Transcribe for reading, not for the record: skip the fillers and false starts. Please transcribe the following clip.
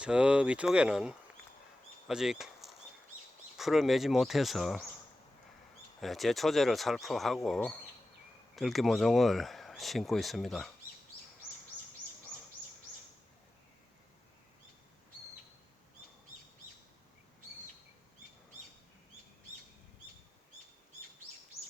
저 위쪽에는 아직 풀을 매지 못해서 제초제를 살포하고 들깨 모종을 심고 있습니다.